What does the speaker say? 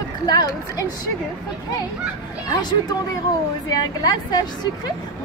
Clouds and sugar for cake. Ajoutons des roses et un glaçage sucré.